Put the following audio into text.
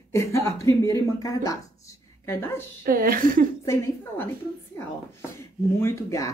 A primeira irmã Kardashian. Kardashian? É. Não sei nem falar, nem pronunciar, ó. Muito gata.